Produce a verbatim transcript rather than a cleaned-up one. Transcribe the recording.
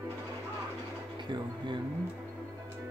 Kill him.